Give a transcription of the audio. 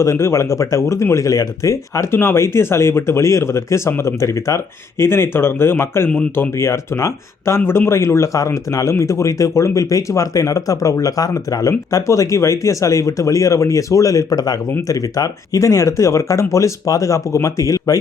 என்று வழங்கப்பட்ட உறுதிமொழிகளை அடுத்து அர்ச்சுனா வைத்தியசாலையை விட்டு வெளியேறுவதற்கு சம்மதம் தெரிவித்தார். இதனைத் தொடர்ந்து மக்கள் முன் தோன்றிய அர்ச்சுனா தான் விடுமுறையில் உள்ள காரணத்தினாலும் இதுகுறித்து கொழும்பில் பேச்சுவார்த்தை நடத்தப்பட உள்ள காரணத்தினாலும் தற்போதைக்கு வைத்தியசாலையை விட்டு வெளியேற வேண்டிய சூழல் ஏற்பட்டதாகவும் தெரிவித்தார். இதனை அடுத்து அவர் கடும் போலீஸ் பாதுகாப்புக்கு மத்தியில்